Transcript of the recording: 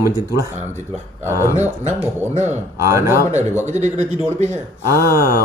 Macam itulah. Ah, macam itulah. Owner, nama pun owner. Owner mana boleh buat kerja, dia kena tidur lebih eh. Ah.